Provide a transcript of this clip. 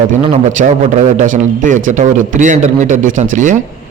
பார்த்தீங்கன்னா நம்ம சேவப்பட்டு ரயில்வே ஸ்டேஷன்லேருந்து எக்ஸாக்டாக ஒரு 300 மீட்டர் டிஸ்டன்ஸ்லேயே.